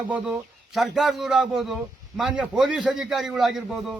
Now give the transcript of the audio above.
ಆಗ್ಬೋದು, ಸರ್ಕಾರದವರಾಗ್ಬೋದು, ಮಾನ್ಯ ಪೊಲೀಸ್ ಅಧಿಕಾರಿಗಳಾಗಿರ್ಬೋದು.